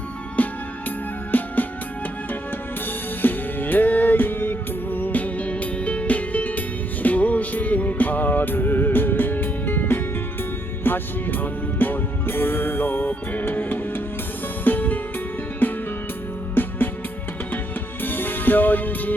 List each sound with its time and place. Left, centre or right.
0.4 s music: left
3.2 s music: left
18.0 s music: left